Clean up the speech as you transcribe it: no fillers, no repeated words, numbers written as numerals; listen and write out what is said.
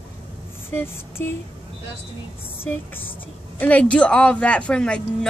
50, 60, and like do all of that for him, like no.